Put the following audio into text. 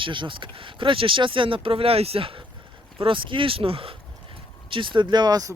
Жорстко. Короче, сейчас я направляюся в Розкішну. Чисто для вас.